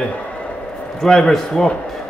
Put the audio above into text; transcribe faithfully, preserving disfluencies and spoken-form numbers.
Driver swap.